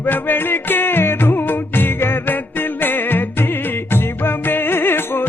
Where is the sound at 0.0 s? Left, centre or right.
Left.